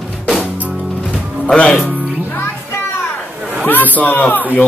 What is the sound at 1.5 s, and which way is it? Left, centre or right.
Speech, centre.